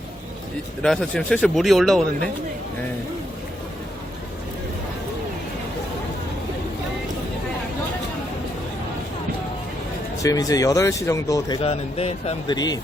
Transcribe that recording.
라서 지금 슬슬 물이 올라오는데. 예. 지금 이제 8시 정도 돼가는데 사람들이.